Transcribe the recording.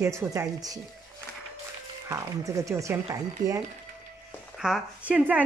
接触在一起。好，我们这个就先摆一边。好，现在。